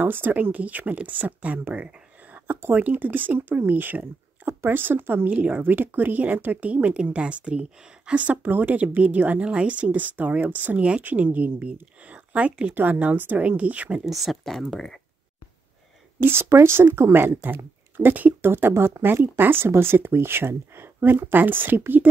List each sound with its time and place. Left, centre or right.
0.0 s speech: right
2.3 s speech: right
5.3 s speech: right
8.4 s speech: right
14.0 s speech: centre
16.2 s speech: right